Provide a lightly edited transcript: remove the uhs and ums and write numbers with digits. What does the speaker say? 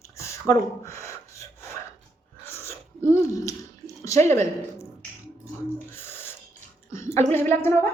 গরম, সেই লেভেল। আলুগুলো হেভি লাগছে না বাবা?